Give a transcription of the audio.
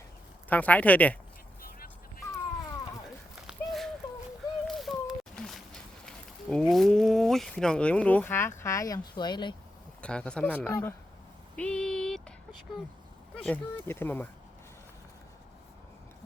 ทางซ้ายเธอเนี่ย โอ้ยพี่น้องเอ๋ยมึงดู ขาขาอย่างสวยเลย ขากระซ้ำนั่นล่ะ ปี๊ด เนี่ยเยอะเทมามา